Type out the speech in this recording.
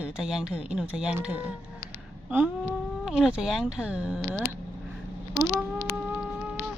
อจะแย่งเธออีหนูจะแย่งเธอ อีหนูจะแย่งเธอ